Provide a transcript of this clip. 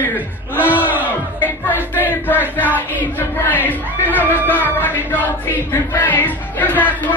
Love. First thing first, I'll eat your brains. Then I'ma start rocking gold teeth and fangs. 'Cause that's what.